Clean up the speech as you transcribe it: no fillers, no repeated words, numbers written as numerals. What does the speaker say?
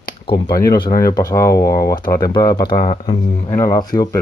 Compañeros el año pasado o hasta la temporada pasada en Alacio, pero.